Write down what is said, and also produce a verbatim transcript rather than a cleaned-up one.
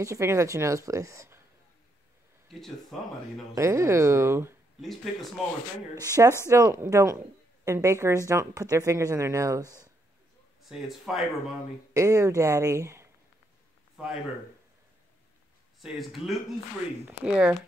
Get your fingers out your nose, please. Get your thumb out of your nose. Ew. At least pick a smaller finger. Chefs don't, don't, and bakers don't put their fingers in their nose. Say it's fiber, mommy. Ew, Daddy. Fiber. Say it's gluten-free. Here.